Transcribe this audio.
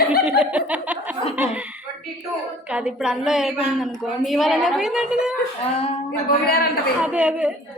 22. కాదు, ఇప్పుడు అందులో అయిపోయింది అనుకో, మీ వల్లనే పోయిందంటే. మీరు పొగిడారంటది. అదే అదే.